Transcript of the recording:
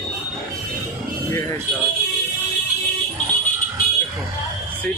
ये है स्टार्ट, देखो।